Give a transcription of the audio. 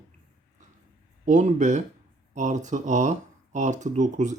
10b artı a artı 9.